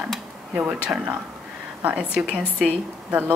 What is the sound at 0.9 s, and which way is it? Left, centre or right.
Speech, right.